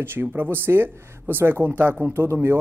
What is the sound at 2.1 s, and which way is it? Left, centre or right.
Speech, right.